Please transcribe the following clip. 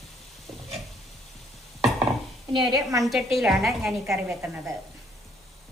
ഇനി ഒരു മൺചട്ടിയിലാണ് ഞാൻ ഈ കറി വെക്കുന്നത്.